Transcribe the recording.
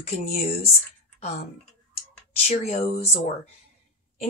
You can use Cheerios or any.